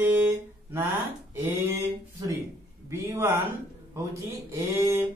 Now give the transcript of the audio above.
ନା ଏ, ସରି, B1 ହଉଛି ଏ।